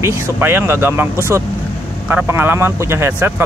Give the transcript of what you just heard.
Supaya nggak gampang kusut. Karena pengalaman punya headset.